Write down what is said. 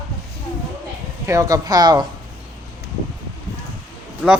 แพรวกับพาว เรา